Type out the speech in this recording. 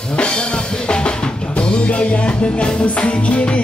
Kamu doyan dengan musik ini.